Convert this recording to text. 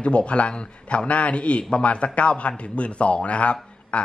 จะบวกพลังแถวหน้านี้อีกประมาณสัก 9,000 ถึง 12,000 นะครับ